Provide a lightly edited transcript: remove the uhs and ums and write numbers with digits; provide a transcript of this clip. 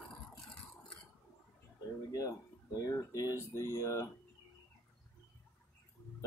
There we go. There is the